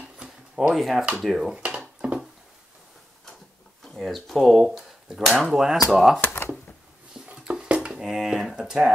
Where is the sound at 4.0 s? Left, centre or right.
Centre.